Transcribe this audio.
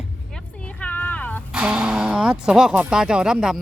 FC ค่ะ สภาพขอบตาเจ้าดำๆ